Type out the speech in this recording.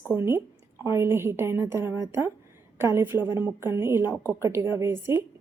కొని oil heat అయిన తర్వాత కాలీఫ్లవర్ ముక్కల్ని ఇలా ఒక్కొక్కటిగా వేసి.